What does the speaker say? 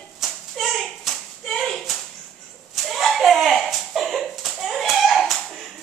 Daddy! Daddy! Daddy! Daddy!